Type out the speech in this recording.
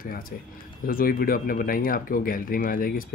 तो यहाँ से तो जो भी वीडियो आपने बनाई है आपके वो गैलरी में आ जाएगी। इस पर।